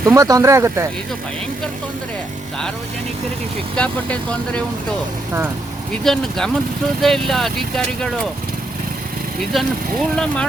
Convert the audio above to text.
ತುಂಬಾ ತೊಂದರೆ ಆಗುತ್ತೆ. ಇದು ಭಯಂಕರ ತೊಂದರೆ, ಸಾರ್ವಜನಿಕರಿಗೆ ಸಿಕ್ಕಾಪಟ್ಟೆ ತೊಂದರೆ ಉಂಟು. ಇದನ್ನು ಗಮನಿಸುವುದೇ ಇಲ್ಲ ಅಧಿಕಾರಿಗಳು. ಇದನ್ನು ಪೂರ್ಣ.